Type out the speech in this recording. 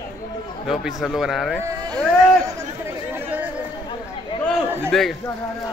देखो पीछे सब लोग बना रहे हैं। देख।